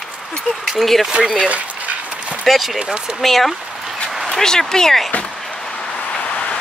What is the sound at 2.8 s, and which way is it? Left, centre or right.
Speech, centre.